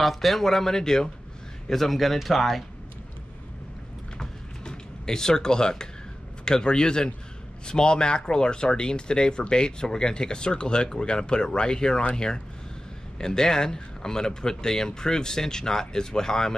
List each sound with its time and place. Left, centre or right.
0.0 s speech: centre
1.7 s speech: centre
4.2 s a sound: centre
6.4 s speech: left
13.2 s speech: centre